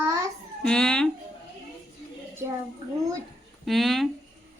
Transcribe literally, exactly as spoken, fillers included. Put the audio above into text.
હમ. ચૌદ. હમ.